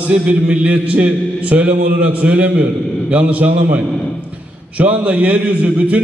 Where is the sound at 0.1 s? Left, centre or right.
Right.